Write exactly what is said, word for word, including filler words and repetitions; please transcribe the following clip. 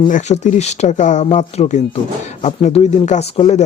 একশো তিরিশ টাকা মাত্র। কিন্তু আপনি দুই দিন কাজ করলে।